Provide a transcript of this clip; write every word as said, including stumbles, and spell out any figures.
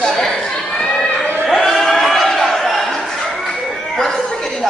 Where is the forget me not from? What's the forget me not?